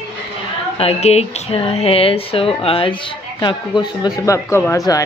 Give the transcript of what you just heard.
आगे क्या है? सो आज काकू को सुबह सुबह आपको आवाज़ आ